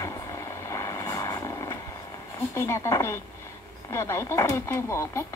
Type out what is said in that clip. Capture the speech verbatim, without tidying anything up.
Vinataxi. G bảy Taxi chiêu mộ các.